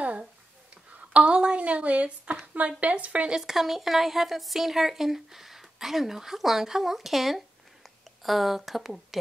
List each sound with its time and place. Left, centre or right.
0.9 s a sound: right
2.4 s a woman's voice: right
3.3 s a woman's voice: centre